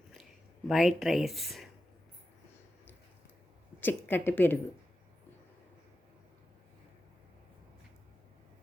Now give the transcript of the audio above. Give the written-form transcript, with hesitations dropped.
White rice, చిక్కటి పెరుగు.